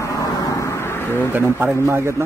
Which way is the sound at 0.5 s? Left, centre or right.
Left.